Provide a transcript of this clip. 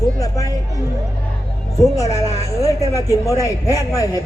สุกแล้วไป สุกแล้วล่ะเอ้ยแต่ว่ากินบ่ได้แพงไว้ให้